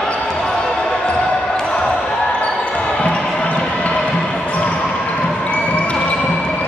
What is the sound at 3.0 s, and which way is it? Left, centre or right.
Basketball bounce, centre.